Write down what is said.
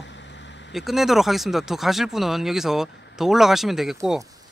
예, 끝내도록 하겠습니다. 더 가실 분은 여기서 더 올라가시면 되겠고.